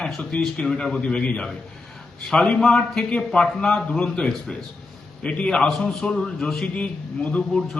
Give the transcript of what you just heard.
130 kilometre গতিবেগে যাবে। শালিমার থেকে পাটনা দুরন্ত এক্সপ্রেস, এটি আসানসোল, জসিডি, মধুপুর,